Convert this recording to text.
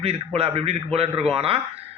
இப்படி இருக்கு போல, அப்படி இப்படி இருக்கு போலன்னு இருக்கும். ஆனால்